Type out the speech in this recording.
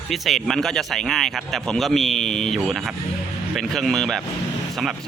พิเศษมันก็จะใส่ง่ายครับ แต่ผมก็มีอยู่นะครับ เป็นเครื่องมือแบบสำหรับ